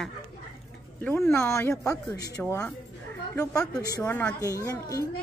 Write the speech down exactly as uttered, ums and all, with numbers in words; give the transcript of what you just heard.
Lúc nó giờ bắt cứ số, lúc bắt cứ số nó chỉ những ít.